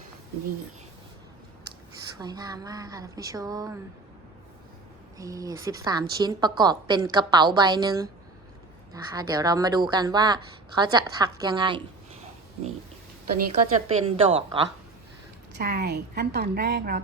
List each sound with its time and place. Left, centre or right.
2.1 s a woman's voice: centre
5.1 s a woman's voice: centre
13.5 s a woman's voice: centre
15.5 s a woman's voice: right